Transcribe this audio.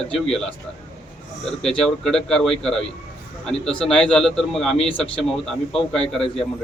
जीव गेला असता. तर त्याच्यावर कडक कारवाई करावी आणि तसं नाही झालं तर मग आम्ही सक्षम आहोत, आम्ही पाहू काय करायचं या मंडळी.